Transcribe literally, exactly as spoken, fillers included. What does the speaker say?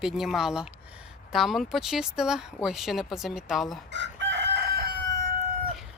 Піднімала. Там он почистила. Ой, ще не позамітала.